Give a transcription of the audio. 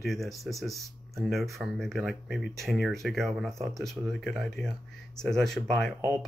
Do this. This is a note from maybe 10 years ago when I thought this was a good idea. It says I should buy all